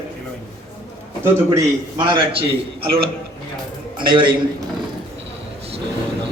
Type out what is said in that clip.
தூத்துக்குடி மாநகராட்சி அலுவலக அனைவரையும். ஸோ.